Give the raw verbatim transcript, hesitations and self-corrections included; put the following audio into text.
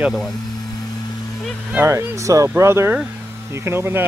Other one. All right, so brother, you can open that.